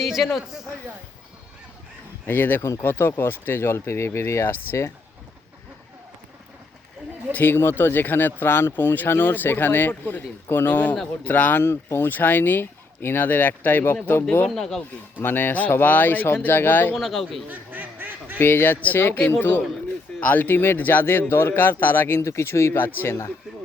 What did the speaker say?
এই যে দেখুন কত কষ্টে জল পেরিয়ে পেরিয়ে আসছে। ঠিক মতো যেখানে ত্রাণ পৌঁছানোর সেখানে কোনো ত্রাণ পৌঁছায়নি। এনাদের একটাই বক্তব্য, মানে সবাই সব জায়গায় পেয়ে যাচ্ছে, কিন্তু আলটিমেট যাদের দরকার তারা কিন্তু কিছুই পাচ্ছে না।